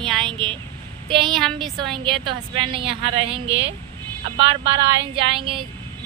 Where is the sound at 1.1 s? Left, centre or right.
Right.